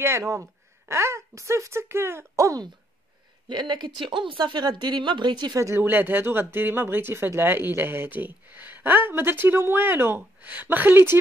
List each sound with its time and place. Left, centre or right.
0.0 s a woman's voice: right
3.4 s speech: right
5.6 s speech: right
5.9 s speech: right